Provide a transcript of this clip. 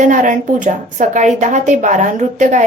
सत्यनारायण पूजा, सकाळी 10 ते 12 नृत्य.